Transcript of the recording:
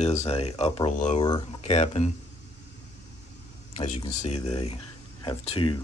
Is a upper lower cabin. As you can see, they have two